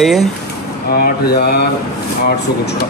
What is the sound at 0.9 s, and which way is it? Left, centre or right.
Speech, left.